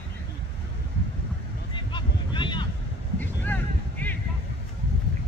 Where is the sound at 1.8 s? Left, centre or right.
Centre.